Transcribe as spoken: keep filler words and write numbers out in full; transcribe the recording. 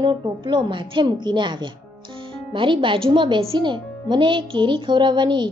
ટોપલો માથે મૂકીને આવ્યા. મારી બાજુમાં બેસીને મને એ કેરી ખવડાવવાની.